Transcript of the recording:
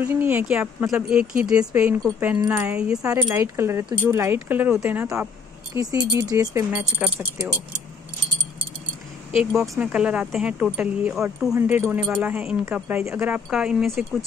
नहीं है कि आप मतलब एक ही ड्रेस पे इनको पहनना है। ये सारे लाइट कलर है, तो जो लाइट कलर होते हैं ना तो आप किसी भी ड्रेस पे मैच कर सकते हो। एक बॉक्स में कलर आते हैं टोटल ये, और 200 होने वाला है इनका प्राइस। अगर आपका इनमें से कुछ